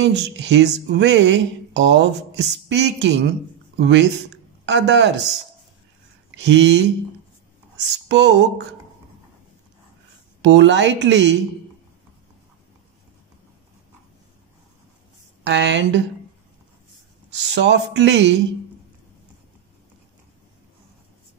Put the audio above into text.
His way of speaking with others. He spoke politely and softly.